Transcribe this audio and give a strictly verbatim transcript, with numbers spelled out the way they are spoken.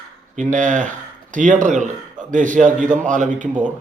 പിന്നെ തിയേറ്ററുകളിൽ ദേശീയ ഗീതം ആലപിക്കുമ്പോൾ.